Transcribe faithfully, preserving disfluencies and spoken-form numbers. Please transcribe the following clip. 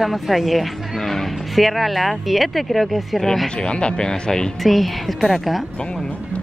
Vamos a llegar. No. Cierra a las siete, creo que cierra. Estamos llegando apenas ahí. Sí, ¿es para acá? Supongo, ¿no?